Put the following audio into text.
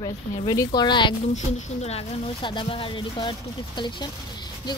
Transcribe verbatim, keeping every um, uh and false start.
Dress নিয়ে ready করা একদম সুন্দর সুন্দর আগানোর সাদাবাহার রেডি করা two piece collection.